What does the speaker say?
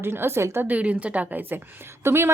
असेल तर 1.5 इंच टाकायचं आहे. तुम्ही.